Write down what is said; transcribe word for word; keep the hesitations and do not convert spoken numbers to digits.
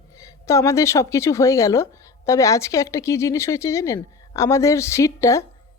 তো আমাদের সব কিছু হয়ে গেল। তবে আজকে একটা কী জিনিস হয়েছে জানেন, আমাদের সিটটা।